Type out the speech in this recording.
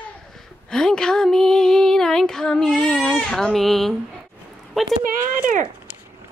I'm coming, I'm coming, I'm coming. What's the matter?